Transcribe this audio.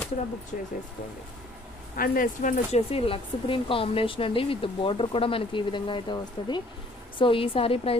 Book చేసేసుకోండి. And next one వచ్చేసి Lux green combination అండి. విత్ బార్డర్ కూడా మనకి ఈ విధంగా అయితే వస్తుంది. సో ఈ సారీ ప్రైస్.